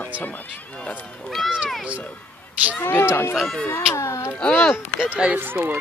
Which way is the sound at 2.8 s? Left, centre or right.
Left.